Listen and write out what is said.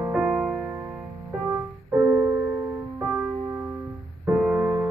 (no speech)